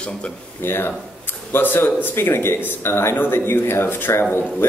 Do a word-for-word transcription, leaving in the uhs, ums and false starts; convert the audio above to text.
Something. Yeah. Well, so speaking of gigs, uh, I know that you have traveled.